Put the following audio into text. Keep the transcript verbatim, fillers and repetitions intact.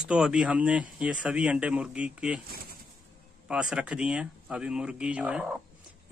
तो अभी हमने ये सभी अंडे मुर्गी के पास रख दिए हैं। अभी मुर्गी जो है।